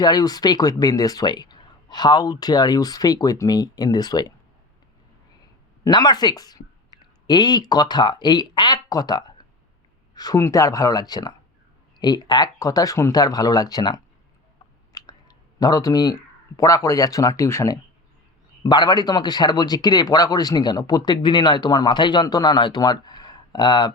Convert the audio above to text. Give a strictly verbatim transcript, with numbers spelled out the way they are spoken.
Dare you speak with me in this way? How dare you speak with me in this way? Number six, এই কথা, এই এক কথা শুনতে আর ভালো লাগছে না। এই এক কথা শুনতে আর ভালো লাগছে না। ধরো তুমি পড়া করে যাচ্ছ না টিউশনে, বারবারই তোমাকে স্যার বলছে, কিরে, পড়া করিসনি কেন? প্রত্যেক দিনই নয় তোমার মাথায় যন্ত্রণা, নয় তোমার।